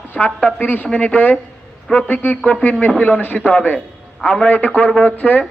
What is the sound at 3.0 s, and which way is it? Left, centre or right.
A woman's voice, left.